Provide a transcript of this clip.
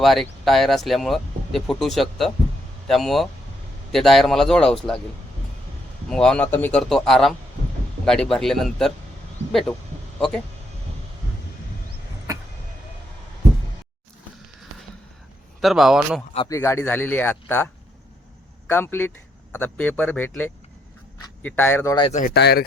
बारीक टायर असल्यामुळं ते फुटू शकतं, त्यामुळं ते टायर मला जोडावंच लागेल. मग भावांनो, आता मी करतो आराम, गाडी भरल्यानंतर भेटू. ओके. तर भावांनो, आपली गाडी झालेली आहे आत्ता कंप्लीट. आता पेपर भेटले की टायर जोडायचं. हे टायर.